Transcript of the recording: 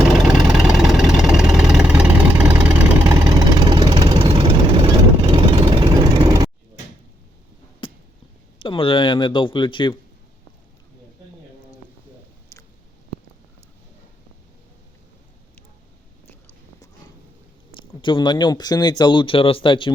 Та може, я не довключив. Чув, на ньому пшениця лучше росте, чим.